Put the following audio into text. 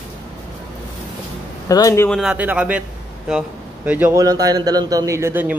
Ito, hindi muna natin nakabit. No? Medyo kulang tayo ng dalawang tornilyo doon. Yung